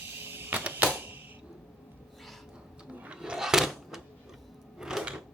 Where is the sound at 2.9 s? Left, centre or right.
Right.